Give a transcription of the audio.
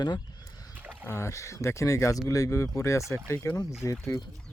না। আর দেখেন এই গাছগুলো এইভাবে পড়ে আছে একটাই কারণ, যেহেতু।